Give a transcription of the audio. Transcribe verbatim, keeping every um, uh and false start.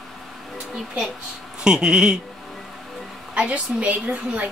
You pinch. I just made them like.